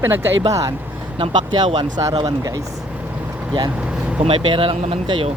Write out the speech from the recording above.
Pinagkaibahan ng pakyawan sa arawan, guys. Yan. Kung may pera lang naman kayo,